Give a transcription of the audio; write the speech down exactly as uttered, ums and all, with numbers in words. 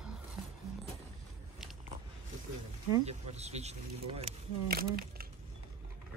М? Дед Мороз вечно не бывает. Угу.